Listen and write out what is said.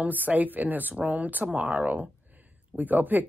Safe in his room tomorrow. We go pick